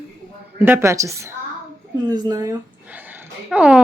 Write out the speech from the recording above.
Де Печес? Не знаю. О,